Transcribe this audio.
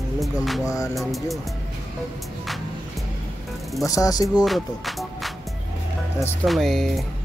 Sunog ang walang Diyo. Basa siguro to. Tapos to may